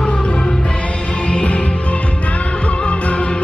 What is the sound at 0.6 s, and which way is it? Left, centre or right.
Music, left.